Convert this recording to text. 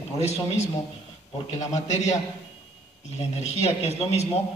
Por eso mismo, porque la materia y la energía, que es lo mismo,